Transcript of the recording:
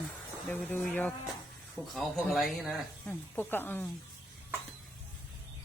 ดูดูยก พวกเขาพวกอะไรอย่างงี้นะ พวกก็